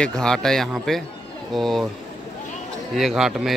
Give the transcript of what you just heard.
ये घाट है यहाँ पे, और ये घाट में।